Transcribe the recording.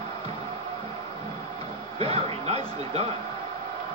Very nicely done.